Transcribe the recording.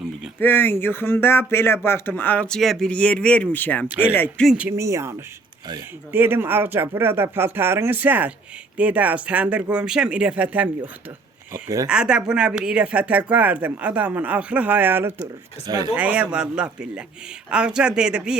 Bugün? Böyün yuxumda belə baxdım, ağcaya bir yer vermişəm. Belə gün kimi yanır. Hayır. Dedim Ağca, burada paltarını sər. Dedi az təndir qoymuşam, irəfətəm yoxdur. Hakkı. Ədə buna bir irəfətə qardım. Adamın axlı hayalı durur. Həyə vallah billah. Ağca dedi bir.